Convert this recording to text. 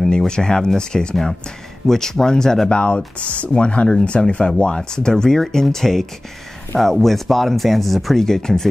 which I have in this case now, which runs at about 175 watts. The rear intake with bottom fans is a pretty good